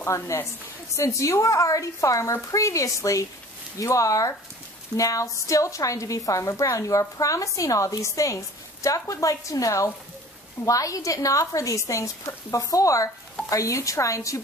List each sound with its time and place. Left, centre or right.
0.0 s a woman's voice: left